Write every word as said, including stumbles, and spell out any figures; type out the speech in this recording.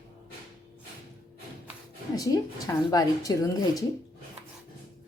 अशी छान बारीक चिरून घ्यायची.